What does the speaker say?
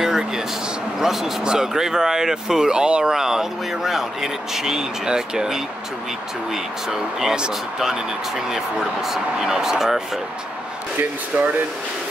Asparagus, Brussels sprouts. So great variety of food all around. All the way around, and it changes week to week to week. So, and it's done in an extremely affordable, you know, situation. Perfect. Getting started.